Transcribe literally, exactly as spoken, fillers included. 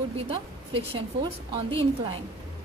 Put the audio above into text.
Would be the friction force on the incline.